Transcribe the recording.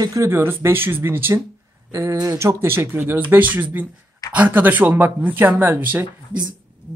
Teşekkür ediyoruz 500 bin için. Çok teşekkür ediyoruz. 500 bin arkadaş olmak mükemmel bir şey. Biz